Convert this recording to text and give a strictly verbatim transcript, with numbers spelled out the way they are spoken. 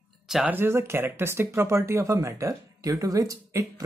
Charge is a characteristic property of a matter due to which it